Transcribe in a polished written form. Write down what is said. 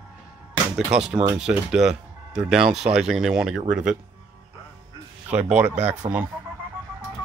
the customer and said they're downsizing and they want to get rid of it. So I bought it back from them.